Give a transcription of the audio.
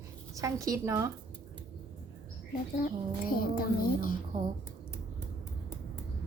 ช่างคิดเนาะ แล้วก็เทตรงนี้ นมครก